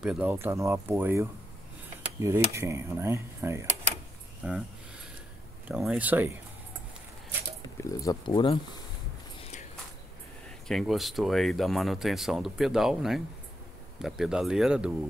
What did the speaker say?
O pedal tá no apoio direitinho, né? Aí, ó. Tá? Então é isso aí. Beleza pura. Quem gostou aí da manutenção do pedal, né? Da pedaleira, do